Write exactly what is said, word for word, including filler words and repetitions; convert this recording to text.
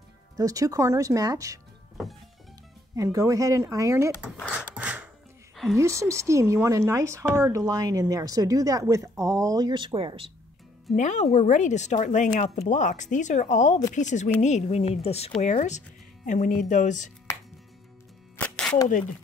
Those two corners match. And go ahead and iron it. And use some steam. You want a nice hard line in there. So do that with all your squares. Now we're ready to start laying out the blocks. These are all the pieces we need. We need the squares and we need those folded